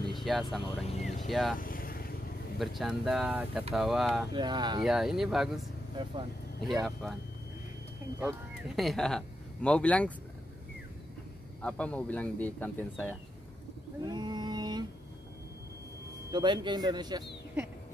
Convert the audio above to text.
Indonesia sama orang Indonesia bercanda, ketawa. Ya. Iya, ini bagus. Have fun. Iya, fun. Oke, ya. Mau bilang apa, mau bilang di konten saya? Cobain ke Indonesia.